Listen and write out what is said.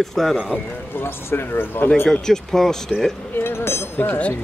Lift that up. Well, that's the cylinder and then go just past it. Yeah, look,